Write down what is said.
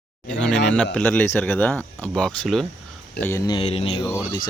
ఇదిగోండి, నిన్న పిల్లర్లు వేసారు కదా ఆ బాక్సులు, అవన్నీ ఐరన్ ఓవర్ తీసారు.